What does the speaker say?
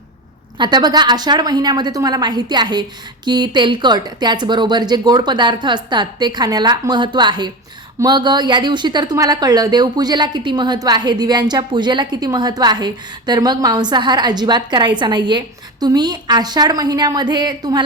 आता बघा, आषाढ महिन्यामध्ये तुम्हाला माहिती आहे की तेलकट, त्याचबरोबर जे गोड पदार्थ असतात ते खाण्याला महत्त्व आहे. मग या दिवशी तर तुम्हाला कळलं देवपूजेला किती महत्त्व आहे, दिव्यांच्या पूजेला किती महत्त्व आहे, तर मग मांसाहार अजिबात करायचा नाही आहे. तुम्ही आषाढ महिन्यामध्ये तुम्हाला.